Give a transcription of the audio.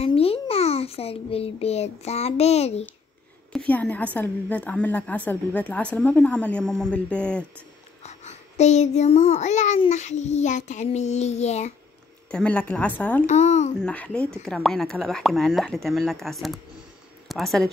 عاملين عسل بالبيت زعبالي. كيف يعني عسل بالبيت؟ اعمل لك عسل بالبيت؟ العسل ما بنعمل يا ماما بالبيت. طيب يا ماما قولي على النحلة هي تعمل لي اياه. تعمل لك العسل؟ آه. النحلة تكرم عينك، هلا بحكي مع النحلة تعمل لك عسل. وعسل.